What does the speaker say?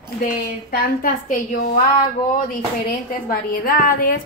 De tantas que yo hago, diferentes variedades.